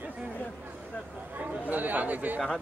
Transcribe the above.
सामने से कहाँ।